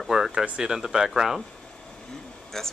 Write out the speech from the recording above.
Work. I see it in the background. That's